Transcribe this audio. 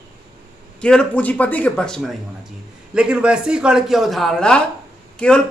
केवल पूंजीपति के पक्ष में नहीं होना चाहिए। लेकिन वैश्वीकरण की अवधारणा केवल